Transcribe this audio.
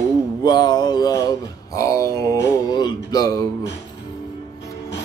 All love, all love.